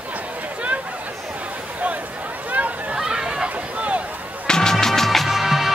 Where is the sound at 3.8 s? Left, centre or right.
Right.